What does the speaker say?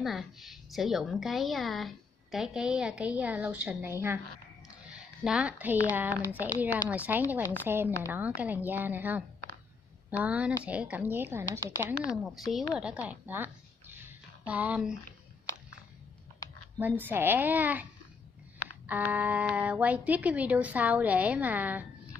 Mà sử dụng cái lotion này ha. Đó thì mình sẽ đi ra ngoài sáng cho các bạn xem nè. Đó, cái làn da này không, đó, nó sẽ cảm giác là nó sẽ trắng hơn một xíu rồi đó các bạn. Đó, và mình sẽ quay tiếp cái video sau để mà.